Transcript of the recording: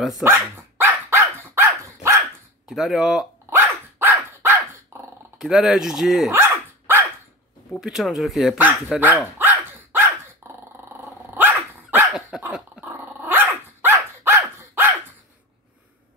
알았어. 기다려. 기다려주지. 뽀삐처럼 저렇게 예쁘게 기다려.